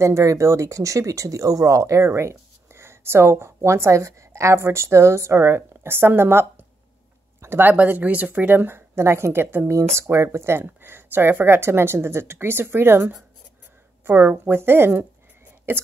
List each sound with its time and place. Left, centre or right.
0.0 s speech: right